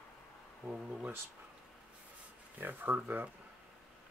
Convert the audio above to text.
Will-o'-the-Wisp. Yeah, I've heard of that.